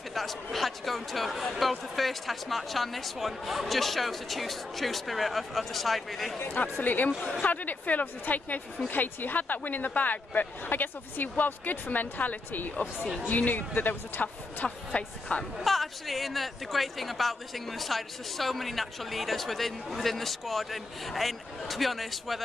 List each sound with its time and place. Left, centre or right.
0.1 s speech: centre
6.6 s speech: left
14.9 s speech: left
15.6 s speech: centre